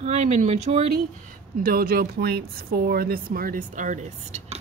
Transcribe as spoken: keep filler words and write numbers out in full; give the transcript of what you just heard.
Time and maturity, dojo points for the smartest artist.